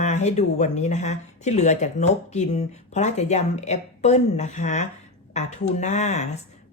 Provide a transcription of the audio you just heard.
ให้ดูวันนี้นะคะ ที่เหลือจากนกกินเพราะราจะยำแอปเปิลนะคะ ทูน่า